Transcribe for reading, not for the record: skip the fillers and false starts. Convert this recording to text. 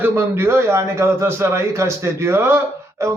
Takımın diyor, yani Galatasaray'ı kastediyor.